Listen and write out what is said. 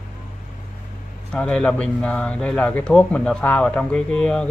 Đây là bình, đây là cái thuốc mình đã pha vào trong cái.